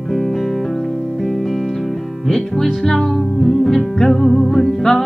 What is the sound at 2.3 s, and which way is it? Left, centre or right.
Music, centre.